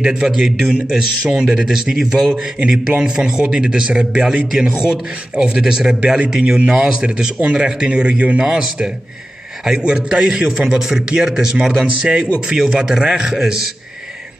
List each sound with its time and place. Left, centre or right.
0.0 s a man's voice: centre
12.0 s a man's voice: centre